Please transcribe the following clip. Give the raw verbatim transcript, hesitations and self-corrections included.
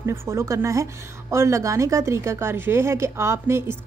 आपने फॉलो करना है। और लगाने का तरीक़ाकार ये है कि आपने इसको।